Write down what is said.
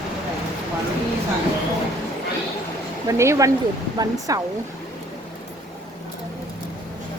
วันนี้วันหยุดวันเสาร์